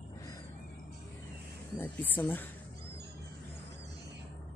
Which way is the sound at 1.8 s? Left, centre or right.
Centre.